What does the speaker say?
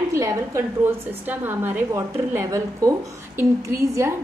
Level control system हमारे water level को increase या